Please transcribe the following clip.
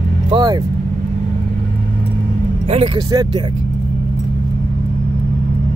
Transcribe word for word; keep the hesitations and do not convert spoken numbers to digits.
Five. And a cassette deck.